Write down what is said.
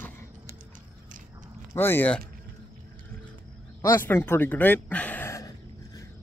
Well, yeah. That's been pretty great.